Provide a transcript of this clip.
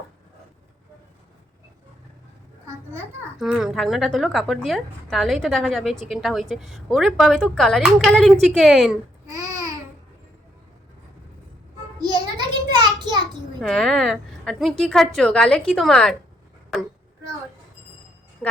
ঢাকনাটা। ঢাকনাটা তোলো কাপড় দিয়ে, তাহলেই তো দেখা যাবে চিকেনটা হয়েছে। ওরে বাবা, তো colouring colouring chicken. হ্যাঁ, ইয়েলোটা কিন্তু একই একই হয়েছে। হ্যাঁ, আর তুমি কি খাচ্ছ? গালে কি তোমার? রোড।